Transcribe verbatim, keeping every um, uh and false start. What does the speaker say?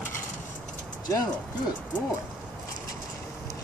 General, good boy.